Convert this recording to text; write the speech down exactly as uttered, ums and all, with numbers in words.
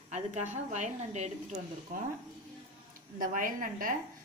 அதுக்காக வயல் நண்டை எடுத்துகிட்டு வந்திருக்கோம். இந்த வயல் நண்டை.